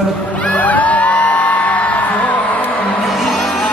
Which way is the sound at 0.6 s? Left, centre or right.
Left.